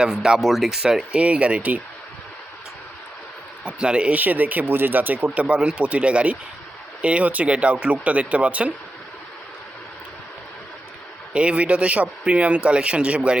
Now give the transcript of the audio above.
Double ডিক্সার এই গাড়িটি আপনারা এসে দেখে বুঝে যাচাই করতে পারবেন প্রতিটা গাড়ি। এই হচ্ছে গাড়িটা আউটলুকটা দেখতে পাচ্ছেন। এই ভিডিওতে সব প্রিমিয়াম কালেকশন যেসব গাড়ি।